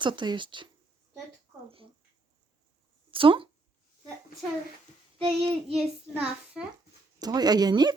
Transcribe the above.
Co to jest? To od kogo? Co? To jest nasze? To ja nie.